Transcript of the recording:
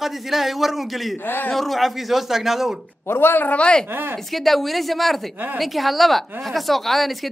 Qadiis Ilaahay war uun geliyey inuu ruux afkiisa hoos taagnaado uun. War waa la rabaaye, iska daa wiilasha maaragtay, ninkii hadlaba ha ka soo qaadan iska.